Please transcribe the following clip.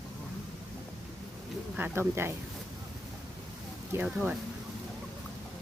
ผาต้มใจ เกี๊ยวทอด